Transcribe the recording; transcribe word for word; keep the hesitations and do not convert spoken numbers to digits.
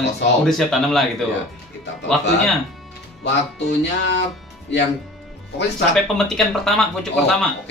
Kosong. Udah siap tanam lah gitu. Ya, kita babat. Waktunya? Waktunya yang pokoknya sampai pemetikan pertama, pucuk pertama. oh, Oke.